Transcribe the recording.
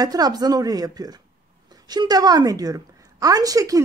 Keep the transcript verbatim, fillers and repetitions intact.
Trabzanı oraya yapıyorum. Şimdi devam ediyorum. Aynı şekilde.